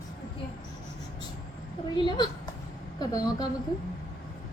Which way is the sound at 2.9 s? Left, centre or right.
Centre.